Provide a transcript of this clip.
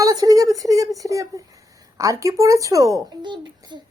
ছিঁড়ে যাবে, ছিঁড়ে যাবে, ছিঁড়ে যাবে। আর কি পড়েছো?